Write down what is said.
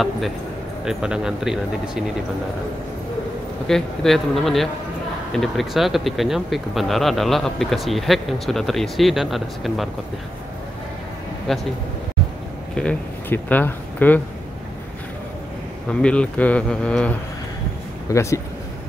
Deh, daripada ngantri nanti di sini di bandara. Oke, itu ya teman-teman ya. Yang diperiksa ketika nyampe ke bandara adalah aplikasi eHAC yang sudah terisi dan ada scan barcode-nya. Terima kasih. Oke, kita ambil ke bagasi.